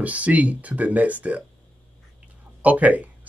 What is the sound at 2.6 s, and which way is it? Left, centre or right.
Speech, right.